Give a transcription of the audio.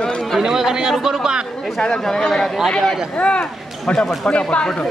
तीनों को करने का, रुको रुको, आजा आजा, फटाफट फटाफट फटाफट।